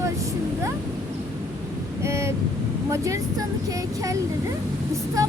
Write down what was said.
Savaşı'nda Macaristan'daki heykelleri İstanbul.